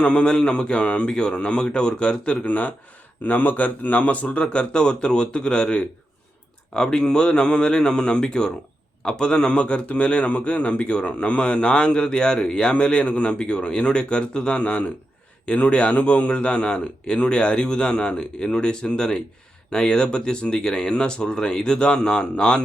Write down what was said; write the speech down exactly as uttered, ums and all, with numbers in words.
நம்ம மேலே நமக்கு நம்பிக்கை வரும். நம்மக்கிட்ட ஒரு கருத்து இருக்குன்னா, நம்ம கருத்து நம்ம சொல்கிற கருத்தை ஒருத்தர் ஒத்துக்கிறாரு அப்படிங்கும்போது நம்ம மேலே நம்ம நம்பிக்கை வரும். அப்போ தான் நம்ம கருத்து மேலே நமக்கு நம்பிக்கை வரும். நம்ம நாங்கிறது யார்? என் மேலே எனக்கு நம்பிக்கை வரும். என்னுடைய கருத்து தான் நான், என்னுடைய அனுபவங்கள் தான் நான், என்னுடைய அறிவு தான் நான், என்னுடைய சிந்தனை, நான் எதை பற்றி சிந்திக்கிறேன், என்ன சொல்கிறேன், இதுதான் நான். நான்.